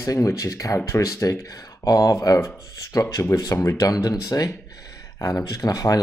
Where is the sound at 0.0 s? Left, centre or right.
Left.